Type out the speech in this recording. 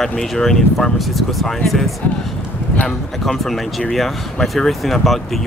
Majoring in pharmaceutical sciences. I come from Nigeria. My favorite thing about the